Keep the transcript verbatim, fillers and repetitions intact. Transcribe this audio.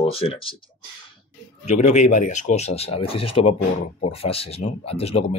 Sin éxito. Yo creo que hay varias cosas. A veces esto va por, por fases, ¿no? Antes lo